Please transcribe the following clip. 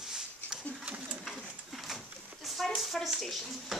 Despite his protestations,